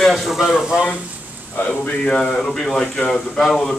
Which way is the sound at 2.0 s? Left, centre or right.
Centre.